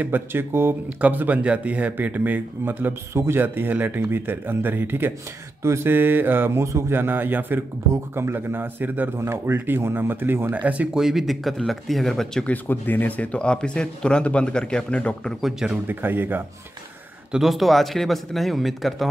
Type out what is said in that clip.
बच्चे को कब्ज़ बन जाती है पेट में, मतलब सूख जाती है लैट्रिन भीतर अंदर ही, ठीक है, तो इसे मुंह सूख जाना या फिर भूख कम लगना, सिर दर्द होना, उल्टी होना, मतली होना, ऐसी कोई भी दिक्कत लगती है अगर बच्चे को इसको देने से, तो आप इसे तुरंत बंद करके अपने डॉक्टर को ज़रूर दिखाइएगा। तो दोस्तों आज के लिए बस इतना ही। उम्मीद करता हूँ।